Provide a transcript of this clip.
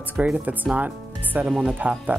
It's great. If it's not, set them on the path that